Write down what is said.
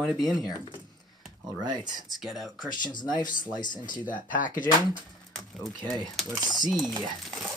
To be in here. All right, let's get out Christian's knife, slice into that packaging. Okay, let's see.